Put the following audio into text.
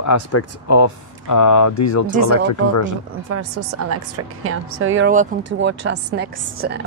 Aspects of diesel to electric conversion. Versus electric, yeah. So you're welcome to watch us next.